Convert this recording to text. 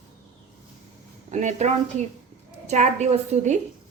અને 3થી 4 દિવસ સુધી.